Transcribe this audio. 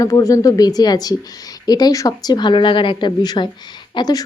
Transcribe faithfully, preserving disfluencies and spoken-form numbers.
পর্যন্ত বেঁচে আছি, এটাই সবচেয়ে ভালো লাগার একটা বিষয়। এত।